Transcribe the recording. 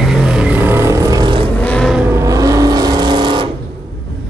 (no speech)